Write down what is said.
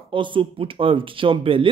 Also put on notification bell.